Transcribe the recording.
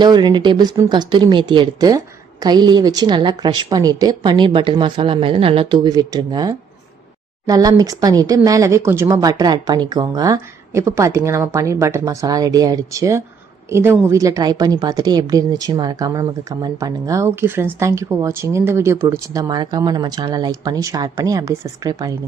ஒரு 2 table spoon கஸ்தூரி மேத்தி எடுத்து கையிலேயே வச்சு நல்லா க்ரஷ் பண்ணிவிட்டு பன்னீர் பட்டர் மசாலா மேலே நல்லா தூவி விட்டுருங்க. நல்லா மிக்ஸ் பண்ணிவிட்டு மேலவே கொஞ்சமாக பட்டர் ஆட் பண்ணிக்கோங்க. இப்போ பார்த்தீங்கன்னா நம்ம பன்னீர் பட்டர் மசாலா ரெடி ஆகிடுச்சு. இதை உங்கள் வீட்டில் ட்ரை பண்ணி பார்த்துட்டு எப்படி இருந்துச்சுன்னு மறக்காமல் நமக்கு கமெண்ட் பண்ணுங்கள். Okay friends, thank you for வாட்சிங். இந்த வீடியோ பிடிச்சிருந்தா மறக்காமல் நம்ம சேனலை லைக் பண்ணி, ஷேர் பண்ணி, அப்படியே சப்ஸ்கிரைப் பண்ணிடுங்க.